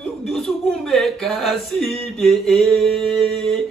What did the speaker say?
Dusukun bɛ kasi de ye.